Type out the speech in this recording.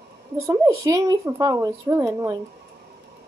But somebody's shooting me from far away. It's really annoying.